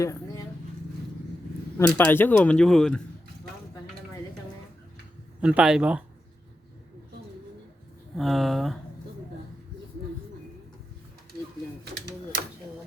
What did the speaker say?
มันไปเชื่อว่ามันอยู่หืน มันไปบ่ เออ ต้มก็ยิบน้ำมัน ยิบอย่างมือเชื่อ